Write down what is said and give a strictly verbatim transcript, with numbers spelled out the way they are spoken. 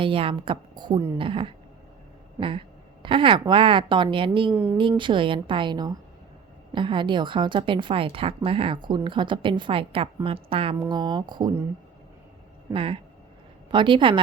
ยายามกับคุณนะคะ นะถ้าหากว่าตอนนี้นิ่งนิ่งเฉยกันไปเนาะ นะคะ เดี๋ยวเขาจะเป็นฝ่ายทักมาหาคุณ เขาจะเป็นฝ่ายกลับมาตามง้อคุณ นะ เพราะที่ผ่านมา